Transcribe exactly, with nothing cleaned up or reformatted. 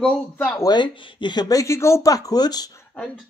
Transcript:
Go that way, you can make it go backwards, and